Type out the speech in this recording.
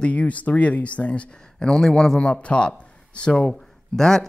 Use three of these things and only one of them up top. So that